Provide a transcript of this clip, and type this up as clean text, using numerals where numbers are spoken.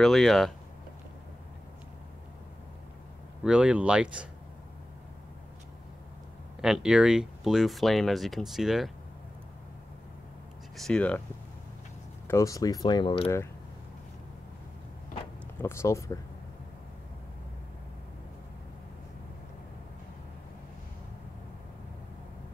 Really light and eerie blue flame, as you can see there. You can see the ghostly flame over there of sulfur.